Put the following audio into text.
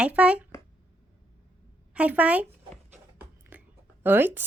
하이파이브. 하이파이브. 옳지.